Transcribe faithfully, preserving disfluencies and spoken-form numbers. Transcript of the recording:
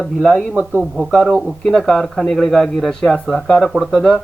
ಭಿಲಾಯಿ ಮತ್ತು ಬೊಕಾರೋ ಉಕ್ಕಿನ ಕಾರ್ಖಾನೆಗಳಿಗಾಗಿ ರಷ್ಯಾ ಸಹಕಾರ ಕೊಡ್ತದ.